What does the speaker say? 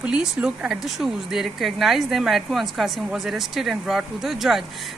Police looked at the shoes. They recognized them at once. Qasim was arrested and brought to the judge.